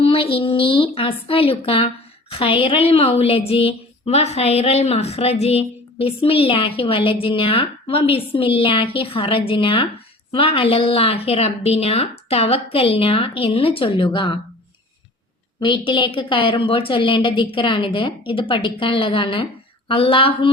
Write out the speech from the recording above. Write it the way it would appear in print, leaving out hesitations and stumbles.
ഇന്നി അസ്അലുക ഖൈറൽ മൗലജി വ ഖൈറൽ മഖ്റജി ബിസ്മില്ലാഹി വലജ്ന വ ബിസ്മില്ലാഹി ഖറജ്ന വ അലല്ലാഹി റബ്ബിന തവക്കൽന എന്ന് ചൊല്ലുക. വീട്ടിലേക്ക് കയറുമ്പോൾ ചൊല്ലേണ്ട ദിക്റാണിത്. ഇത് പഠിക്കാനുള്ളതാണ്. അല്ലാഹുമ്മ.